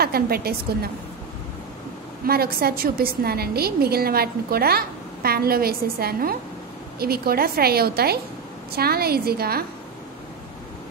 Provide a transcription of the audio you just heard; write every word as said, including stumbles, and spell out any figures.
పక్కన పెట్టేసుకుందాం. మరొకసారి చూపిస్తున్నానండి. మిగిలిన వాటిని కూడా ప్యాన్లో వేసేసాను. ఇవి కూడా ఫ్రై అవుతాయి చాలా ఈజీగా.